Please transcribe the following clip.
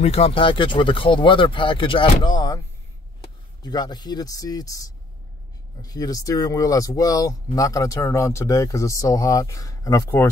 Recon package with the cold weather package added on. You got the heated seats, a heated steering wheel as well. I'm not going to turn it on today because it's so hot. And of course,